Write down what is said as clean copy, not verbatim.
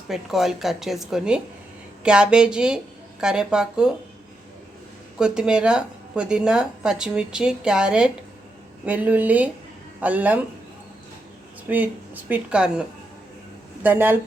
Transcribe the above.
పెట్టుకోవాలి కట్ చేసుకొని. క్యాబేజీ, కరివేపాకు, కొత్తిమీర, పుదీనా, పచ్చిమిర్చి, క్యారెట్, వెల్లుల్లి, అల్లం, స్వీట్ కార్న్, ధనియాల.